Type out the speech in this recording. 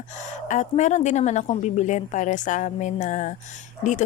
At meron din naman akong bibilhin para sa amin na dito.